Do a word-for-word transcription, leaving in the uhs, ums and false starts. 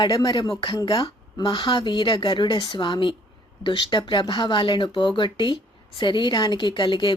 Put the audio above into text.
పడమర ముఖంగా మహావీర గరుడ స్వామి దుష్ట ప్రభావాలను పోగొట్టి శరీరానికి కలిగే.